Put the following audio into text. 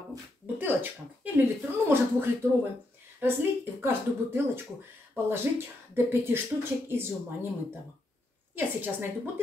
Бутылочкам или литру, ну, может, двухлитровым. Разлить и в каждую бутылочку положить до 5 штучек изюма немытого. Я сейчас найду бутылочку.